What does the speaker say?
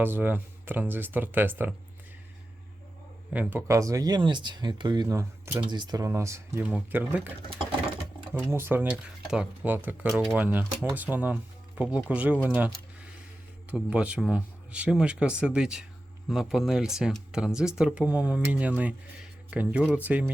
Показує транзистор-тестер. Він показує ємність, відповідно, транзистор у нас йому кирдик в мусорник. Так, плата керування, ось вона. По блоку живлення тут бачимо, шимочка сидить на панельці, транзистор, по-моєму, міняний, кондьор цей.